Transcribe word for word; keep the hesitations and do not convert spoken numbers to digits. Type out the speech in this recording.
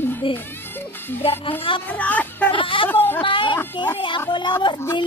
Hindi. Ga- ang ako, ang ako mind, kiri ako lawas dili.